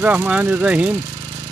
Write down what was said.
Rahmanirrahim.